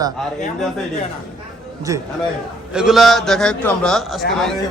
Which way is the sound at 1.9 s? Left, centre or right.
Centre.